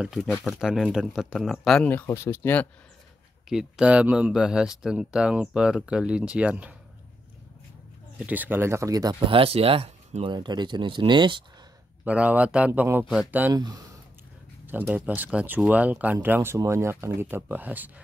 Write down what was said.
Dunia pertanian dan peternakan, khususnya kita membahas tentang perkelincian. Jadi segalanya akan kita bahas ya, mulai dari jenis-jenis, perawatan, pengobatan, sampai pasca jual, kandang, semuanya akan kita bahas.